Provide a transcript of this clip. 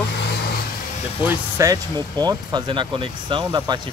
Depois, sétimo ponto, fazendo a conexão da parte